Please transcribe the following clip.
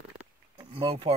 Mopar.